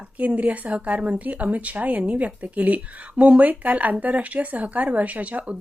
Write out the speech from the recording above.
केंद्रीय सहकार मंत्री अमित शाह यांनी व्यक्त केली. मुंबईत काल आंतरराष्ट्रीय सहकार वर्षाच्या.